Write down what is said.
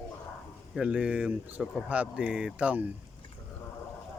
อย่าลืมสุขภาพดีต้อง